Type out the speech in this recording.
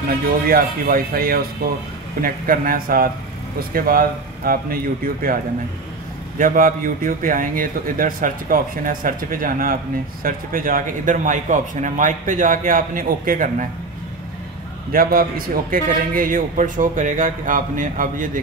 अपना जो भी आपकी वाईफाई है उसको कनेक्ट करना है साथ। उसके बाद आपने यूट्यूब पे आ जाना है। जब आप यूट्यूब पे आएंगे तो इधर सर्च का ऑप्शन है, सर्च पे जाना आपने। सर्च पे जाके इधर माइक का ऑप्शन है, माइक पे जाके आपने ओके करना है। जब आप इसे ओके करेंगे ये ऊपर शो करेगा कि आपने अब ये।